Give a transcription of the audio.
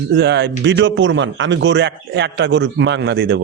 Video প্রমাণ, আমি গরু একটা গরু মাংনা দিয়ে দেবো।